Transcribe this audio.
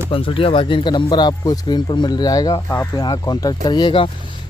पंसठिया। बाकी इनका नंबर आपको स्क्रीन पर मिल जाएगा, आप यहाँ कांटेक्ट करिएगा।